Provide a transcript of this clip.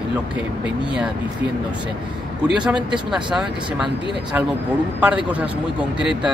Lo que venía diciéndose. Curiosamente es una saga que se mantiene, salvo por un par de cosas muy concretas.